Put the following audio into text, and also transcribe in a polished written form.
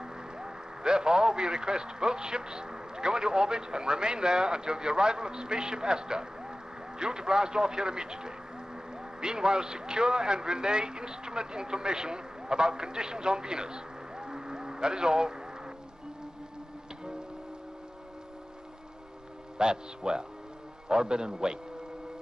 Therefore, we request both ships to go into orbit and remain there until the arrival of Spaceship Astor, due to blast off here immediately. Meanwhile, secure and relay instrument information about conditions on Venus. That is all. That's swell. Orbit and wait.